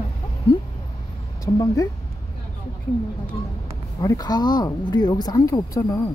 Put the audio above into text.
응? 전망대? 쇼핑몰 가지 마. 아니 가. 우리 여기서 한 게 없잖아.